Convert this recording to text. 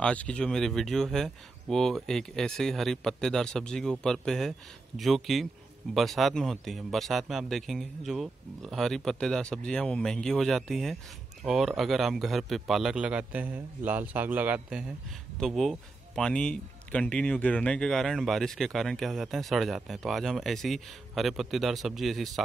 आज की जो मेरी वीडियो है वो एक ऐसी हरी पत्तेदार सब्जी के ऊपर पे है जो कि बरसात में होती है। बरसात में आप देखेंगे जो हरी पत्तेदार सब्जियां वो महंगी हो जाती हैं और अगर आप घर पे पालक लगाते हैं, लाल साग लगाते हैं तो वो पानी कंटिन्यू गिरने के कारण, बारिश के कारण क्या हो जाते हैं, सड़ जाते हैं। तो आज हम ऐसी हरे पत्तेदार सब्जी, ऐसी।